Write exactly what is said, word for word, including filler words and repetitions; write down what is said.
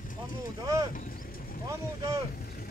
Mahmud, Mahmud.